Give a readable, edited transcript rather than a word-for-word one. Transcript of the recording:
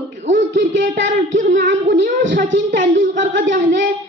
ऊ क्रिकेटर की नाम को नहीं, वो सचिन तेंदुलकर का देख ले।